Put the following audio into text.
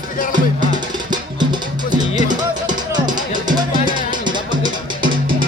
ये.